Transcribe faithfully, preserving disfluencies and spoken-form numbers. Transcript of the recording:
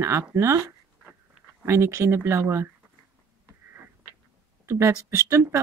Ab, ne? Meine kleine Blaue. Du bleibst bestimmt bei